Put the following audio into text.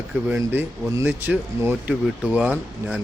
വേണ്ടി ഒന്നിച്ച് നോറ്റു വീട്ടുവാൻ ഞാൻ.